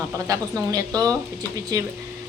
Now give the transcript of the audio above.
Pagkatapos nung nito, pichi-pichi.